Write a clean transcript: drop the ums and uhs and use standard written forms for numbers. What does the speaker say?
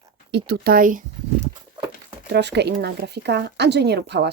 I tutaj troszkę inna grafika. Andrzej, nie rób hałasu.